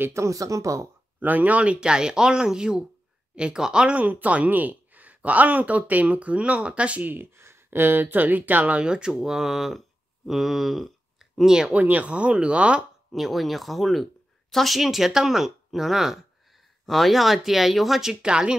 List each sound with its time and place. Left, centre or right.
0.0 s speech: right
1.2 s speech: right; by 11.7 s centre
11.7 s speech: right
13.1 s speech: centre